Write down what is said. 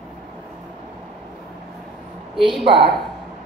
এইবার।